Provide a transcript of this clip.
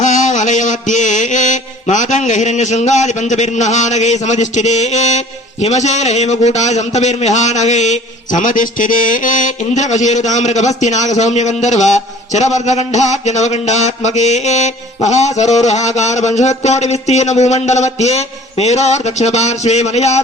వలయ మధ్యే మాతంగ హిరణ్య శృంగాది పంచభిర్మహానగై సమధిష్ఠితే హిమశైల హేమకూటాయ సంతభిర్మిహానగై సమధిష్ఠితే ఇంద్రకశేరుతామ్రకభస్తి నాగ సౌమ్య గంధర్వ శరవర్ధకంఠాద్య నవకంఠాత్మకే మహాసరోరుహాకార పంచకోటి విస్తీర్ణ భూమండల మధ్యే మేరోర్దక్షిణ పార్శ్వే.